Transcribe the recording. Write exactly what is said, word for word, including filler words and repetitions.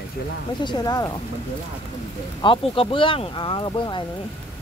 เชื้อรา ไม่ใช่เชื้อราเหรอ มันเชื้อราครับมันแดง อ๋อปูกระเบื้อง อ๋อกระเบื้องอะไรนี้